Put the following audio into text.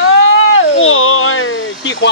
โอ้ย ขี้ควาย